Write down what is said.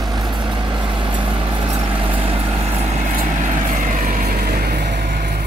(no speech)